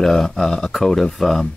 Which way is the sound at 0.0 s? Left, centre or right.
Centre.